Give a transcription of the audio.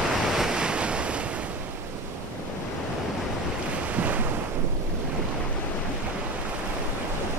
(no speech)